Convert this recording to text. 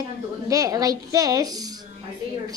Like this.